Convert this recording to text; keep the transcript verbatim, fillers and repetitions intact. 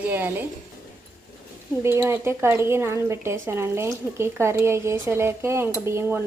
చేయాలి. బియ్యం అయితే కడిగి నానబెట్టేసానండి. ఇంక ఈ కర్రీ అవి చేసేలేకే ఇంకా బియ్యం కూడా.